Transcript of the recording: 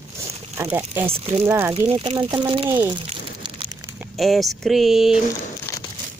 Ada es krim lagi nih teman-teman nih. Es krim.